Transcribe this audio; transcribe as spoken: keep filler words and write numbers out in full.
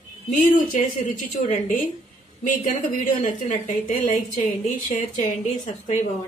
మీరు చేసి రుచి చూడండి. మీకు గనక వీడియో నచ్చినట్టయితే లైక్ చేయండి, షేర్ చేయండి, సబ్స్క్రైబ్ అవ్వండి.